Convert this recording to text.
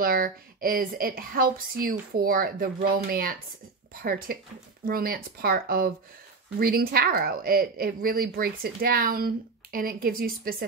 Is it helps you for the romance part of reading tarot. It really breaks it down and it gives you specific.